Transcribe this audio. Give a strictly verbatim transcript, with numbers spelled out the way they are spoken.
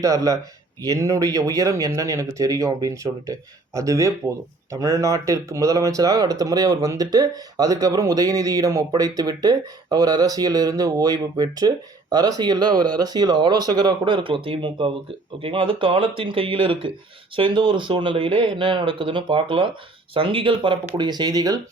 சொல்லிட்டார்ல, என்னுடைய உயரம் என்னன்னு எனக்கு தெரியும் அப்படின்னு சொல்லிட்டு, அதுவே போதும். தமிழ்நாட்டிற்கு முதலமைச்சராக அடுத்த முறை அவர் வந்துட்டு அதுக்கப்புறம் உதயநிதியிடம் ஒப்படைத்து விட்டு அவர் அரசியலிருந்து ஓய்வு பெற்று அரசியலில் அவர் அரசியல் ஆலோசகராக கூட இருக்கலாம் திமுகவுக்கு. ஓகேங்களா? அது காலத்தின் கையில் இருக்குது. ஸோ இந்த ஒரு சூழ்நிலையிலே என்ன நடக்குதுன்னு பார்க்கலாம். சங்கிகள் பரப்பக்கூடிய செய்திகள்.